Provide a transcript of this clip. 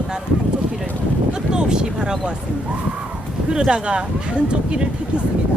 난 한쪽 길을 끝도 없이 바라보았습니다. 그러다가 다른 쪽 길을 택했습니다.